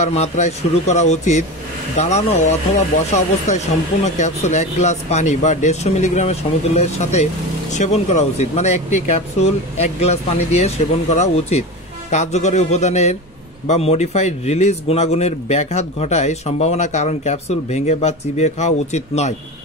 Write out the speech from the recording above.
মাত্রায় শুরু করা উচিত। দাঁড়ানো অথবা বসা অবস্থায় সম্পূর্ণ ক্যাপসুল এক গ্লাস পানি বা 150 মিলিগ্রামের সমতুল্যের সাথে সেবন করা উচিত। মানে একটি ক্যাপসুল এক গ্লাস পানি দিয়ে সেবন করা উচিত। কার্যকরী উপাদানের বা মডিফাইড রিলিজ গুণাগুণের ব্যাঘাত ঘটায় সম্ভাবনা, কারণ ক্যাপসুল ভেঙে বা চিবিয়ে খাওয়া উচিত নয়।